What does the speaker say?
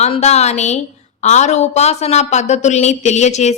అనే 6 ఉపాసనా పద్ధతుల్ని తెలియచేసి.